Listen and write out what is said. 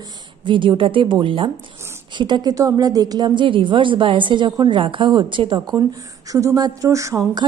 ভিডিওটাতে বললাম, সেটাকে তো আমরা দেখলাম যে রিভার্স বায়াসে যখন রাখা হচ্ছে তখন শুধুমাত্র সংখ্যা।